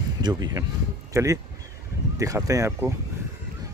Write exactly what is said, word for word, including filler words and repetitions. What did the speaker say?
जो भी है। चलिए दिखाते हैं आपको।